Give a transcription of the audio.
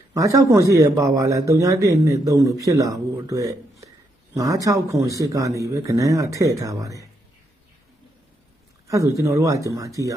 56ခွန်8ရဲ့ပါဝါလဲ3123လို့ဖြစ်လာဖို့အတွက်56ခွန်8ကနေပဲဂဏန်းကထည့်ထားပါတယ်။အဲဆိုကျွန်တော်တို့ကဒီမှာကြည့်ရ